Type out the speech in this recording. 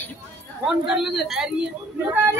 Phone कर लो जो रह रही है।